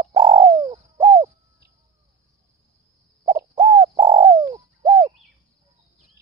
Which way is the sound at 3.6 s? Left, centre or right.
Right.